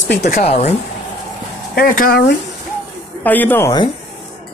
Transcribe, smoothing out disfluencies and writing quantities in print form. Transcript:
Speak to Kyron. Hey, Kyron. How you doing?